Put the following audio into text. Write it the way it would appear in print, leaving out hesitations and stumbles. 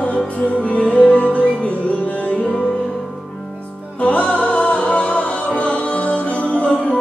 மாற்றம் ஏதுமில்லையே.